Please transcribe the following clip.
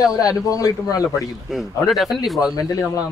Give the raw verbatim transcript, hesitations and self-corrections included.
ഒരു അനുഭവങ്ങൾ കിട്ടുമ്പോഴാണല്ലോ പഠിക്കുന്നത്. അതുകൊണ്ട് definitely bro, mentally നമ്മൾ.